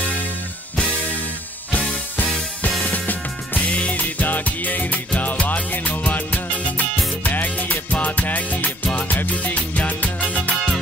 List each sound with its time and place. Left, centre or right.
2.8 s music: left
3.6 s music: left
3.9 s music: left